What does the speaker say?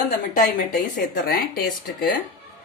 அந்த மிட்டாய் மெட்டையும் சேர்த்துறேன் டேஸ்ட்டுக்கு.